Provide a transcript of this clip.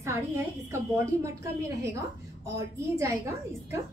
साड़ी है, इसका बॉडी मटका में रहेगा और ये जाएगा इसका।